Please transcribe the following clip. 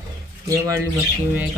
ये वाली बत्ती में एक।